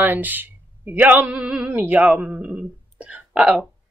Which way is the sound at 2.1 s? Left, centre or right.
Right.